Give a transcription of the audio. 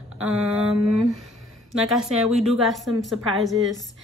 Like I said, we do got some surprises.